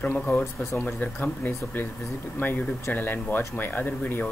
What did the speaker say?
Promo codes for so much other companies, so please visit my YouTube channel and watch my other videos.